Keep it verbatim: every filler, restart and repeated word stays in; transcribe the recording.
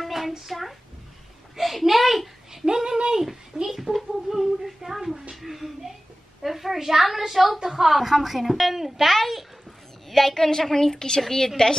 Mensen. Nee, nee, nee, nee. Niet poepen op mijn moeders kamer. We verzamelen zo op de gang. We gaan beginnen. Um, wij, wij kunnen zeg maar niet kiezen wie het best.